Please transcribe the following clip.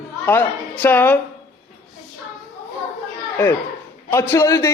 Çağ. Evet. Açıları.